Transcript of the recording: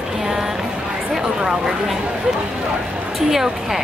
And I say overall we're doing pretty okay.